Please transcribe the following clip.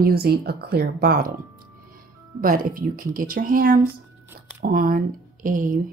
Using a clear bottle. But if you can get your hands on a